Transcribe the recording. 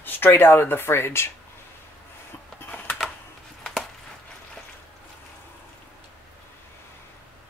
Straight out of the fridge.